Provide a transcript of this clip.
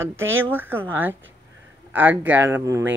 They look alike. I got them.